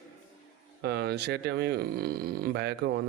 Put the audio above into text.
সেটি আমি ভাইয়াকে।